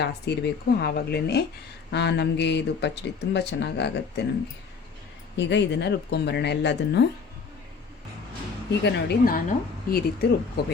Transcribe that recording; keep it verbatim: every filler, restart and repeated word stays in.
ಜಾಸ್ತಿ ಇರಬೇಕು, ಆವಾಗಲೇ ನಮಗೆ ಇದು ಪಚ್ಚಡಿ ತುಂಬ ಚೆನ್ನಾಗಾಗತ್ತೆ ನಮಗೆ. ಈಗ ಇದನ್ನು ರುಬ್ಕೊಂಬರೋಣ ಎಲ್ಲದನ್ನು. ಈಗ ನೋಡಿ, ನಾನು ಈ ರೀತಿ ರುಬ್ಕೋಬೇಕು.